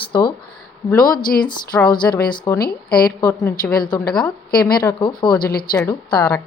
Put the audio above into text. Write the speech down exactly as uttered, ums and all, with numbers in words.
తో blue jeans trouser వేసుకొని airport నుంచి వెళ్తుండగా కెమెరాకు ఫోజులిచ్చాడు తారక్.